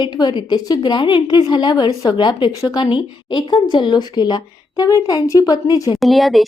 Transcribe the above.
सेटवर रितेशची grand entry झाल्यावर सगळ्या प्रेक्षकांनी एकच जल्लोष केला. त्यावेळी त्यांची पत्नी जेनेलिया.